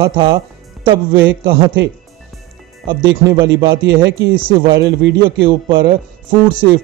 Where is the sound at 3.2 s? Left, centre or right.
Centre.